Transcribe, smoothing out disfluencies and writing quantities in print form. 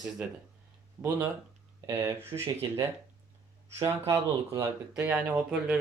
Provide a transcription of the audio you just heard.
Sizde de. Bunu şu şekilde, şu an kablolu kulaklıkta, yani hoparlörü.